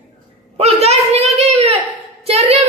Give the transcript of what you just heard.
അപ്പോൾ ഗൈസ്, നിങ്ങൾക്ക് ഈ ചെറിയ